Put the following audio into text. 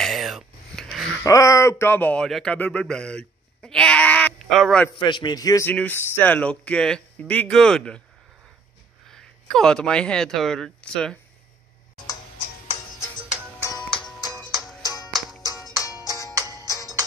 Oh, come on. Yeah. All right, fresh meat. Here's your new cell, okay? Be good. God, my head hurts.